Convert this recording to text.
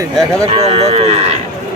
1000 কম বা 40।